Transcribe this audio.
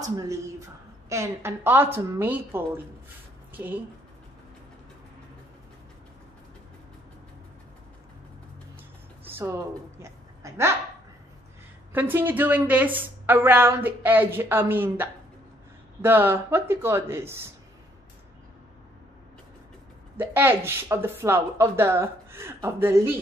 Leaf and an autumn maple leaf. Okay. So yeah, like that. Continue doing this around the edge. I mean the what do you call this? The edge of the flower, of the leaf.